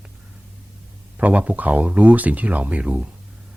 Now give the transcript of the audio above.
เพราะว่าพวกเขารู้สิ่งที่เราไม่รู้